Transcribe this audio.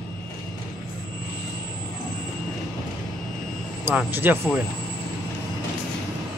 啊，直接复位了。